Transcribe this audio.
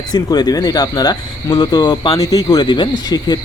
Vaccine করে দিবেন। এটা আপনারা মূলত পানিতেই করে দিবেন। সেক্ষেত্রে।